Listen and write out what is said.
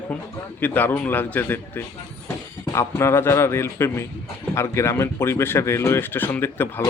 দেখুন কি দারুণ লাগছে দেখতে। আপনারা যারা রেলপ্রেমী আর গ্রামীণ পরিবেশের রেলওয়ে স্টেশন দেখতে ভালো।